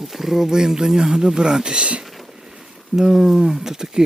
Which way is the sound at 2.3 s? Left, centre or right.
Centre.